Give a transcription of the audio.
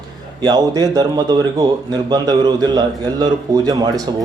ಯಾವುದೇ ಧರ್ಮದವರಿಗೂ ನಿರ್ಬಂಧವಿರುವುದಿಲ್ಲ, ಎಲ್ಲರೂ ಪೂಜೆ ಮಾಡಿಸಬಹುದು.